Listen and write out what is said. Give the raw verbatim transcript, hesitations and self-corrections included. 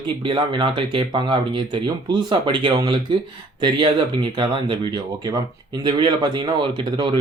இப்படியெல்லாம் வினாக்கள் கேட்பாங்க அப்படிங்கிறது தெரியும். புதுசாக படிக்கிறவங்களுக்கு தெரியாது அப்படிங்கிறக்காக தான் இந்த வீடியோ, ஓகேவா? இந்த வீடியோவில் பார்த்தீங்கன்னா ஒரு கிட்டத்தட்ட ஒரு.